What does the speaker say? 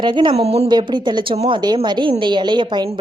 பிறகு நம்ம முன்பு எப்படி தெளிச்சோமோ அதே மாதிரி இந்த இலையை பயன்படுத்தி.